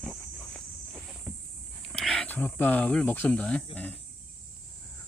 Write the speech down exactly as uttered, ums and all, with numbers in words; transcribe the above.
전어밥을 먹습니다. 예.